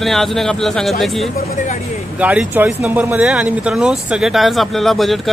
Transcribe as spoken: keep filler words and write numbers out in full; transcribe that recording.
आणि अजून एक आपल्याला सांगितलं की मध्ये गाडी आहे. गाडी चॉईस नंबरमध्ये आहे आणि मित्रांनो, सगळे टायर्स आपल्याला बजेट.